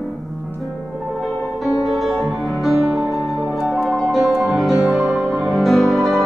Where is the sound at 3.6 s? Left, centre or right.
Centre.